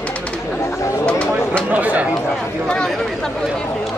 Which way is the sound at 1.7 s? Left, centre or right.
Right.